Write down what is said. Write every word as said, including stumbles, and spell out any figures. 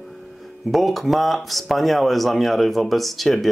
Bóg ma wspaniałe zamiary wobec ciebie.